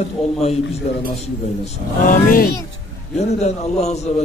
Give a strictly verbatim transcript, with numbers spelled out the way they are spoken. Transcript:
Olmayı bizlere nasip eylesin. Amin. Yeniden Allah Azze ve